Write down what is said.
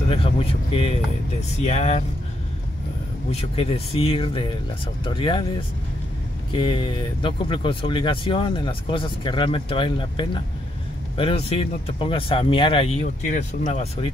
Deja mucho que desear, mucho que decir de las autoridades, que no cumplen con su obligación en las cosas que realmente valen la pena. Pero sí, no te pongas a miar allí o tires una basurita.